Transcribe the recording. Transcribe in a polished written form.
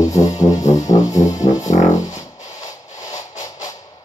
(no speech)